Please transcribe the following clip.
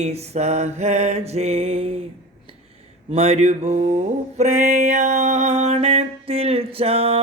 സഹജേ. മരുഭൂപ്രയാണത്തിൽ.